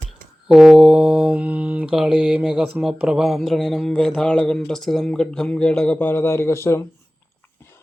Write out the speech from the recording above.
ഓം കാളീമേഘസമപ്രഭാം ത്രിനയനം വേതാളകണ്ഠസ്ഥിതം ഖഡ്ഗം കേടകപാലധാരികശ്വരം.